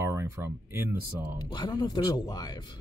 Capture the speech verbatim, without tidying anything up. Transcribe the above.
Borrowing from in the song. Well, I don't know if they're alive.